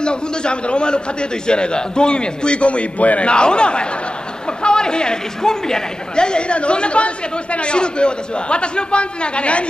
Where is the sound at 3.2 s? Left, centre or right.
Left.